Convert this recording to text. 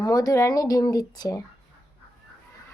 মধুরানী ডিম দিচ্ছে।